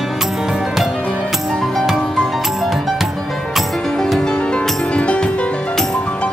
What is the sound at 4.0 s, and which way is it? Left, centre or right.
Music, centre.